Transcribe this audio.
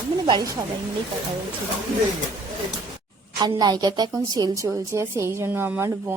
মানে বাড়ির সবাই মিলেই কথা বলছিলাম। আর নাইকাতে এখন সেল চলছে, সেই জন্য আমার বোন।